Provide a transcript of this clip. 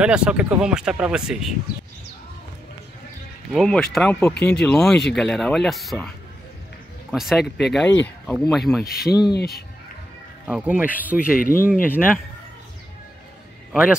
Olha só o que que eu vou mostrar pra vocês. Vou mostrar um pouquinho de longe, galera. Olha só. Consegue pegar aí algumas manchinhas, algumas sujeirinhas, né? Olha.